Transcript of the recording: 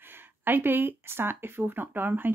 AB stat if you've not done.